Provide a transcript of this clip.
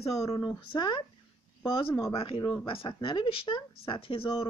1900، باز مابقی رو وسط ننوشتم، 100,000.